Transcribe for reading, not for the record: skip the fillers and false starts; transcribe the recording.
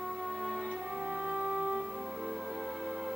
(no speech)